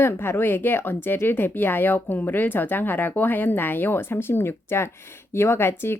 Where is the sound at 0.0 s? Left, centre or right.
Left.